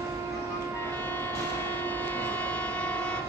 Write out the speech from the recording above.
(no speech)